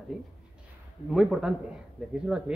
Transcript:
Así. Muy importante, decírselo al cliente.